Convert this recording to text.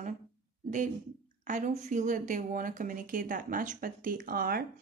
I don't feel that they want to communicate that much, but they are.